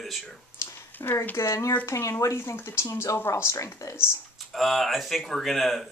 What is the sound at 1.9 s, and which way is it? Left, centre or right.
A woman's voice, left.